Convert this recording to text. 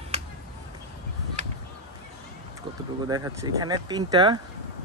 কতটুকু দেখাচ্ছে, এখানে তিনটা।